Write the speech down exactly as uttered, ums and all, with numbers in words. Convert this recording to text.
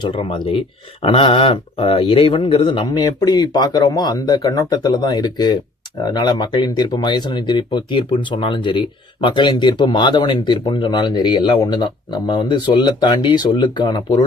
சொல்ற மாதிரி. ஆனா அஹ், இறைவன்கிறது நம்ம எப்படி பாக்குறோமோ அந்த கண்ணோட்டத்துல தான் இருக்கு. அதனால மக்களின் தீர்ப்பு மகேசனின் தீர்ப்பு தீர்ப்புன்னு சொன்னாலும் சரி, மக்களின் தீர்ப்பு மாதவனின் தீர்ப்புன்னு சொன்னாலும் சரி, எல்லாம் ஒண்ணுதான். நம்ம வந்து சொல்ல தாண்டி சொல்லுக்கான பொருள்.